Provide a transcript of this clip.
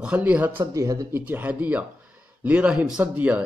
وخليها تصدي هذه الاتحادية اللي راهي مصديه.